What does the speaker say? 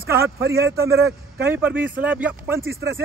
इसका हाथ फ्री है, तो मेरे कहीं पर भी स्लैब या पंच इस तरह से।